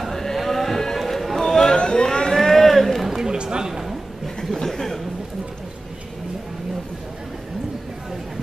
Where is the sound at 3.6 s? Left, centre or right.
Centre.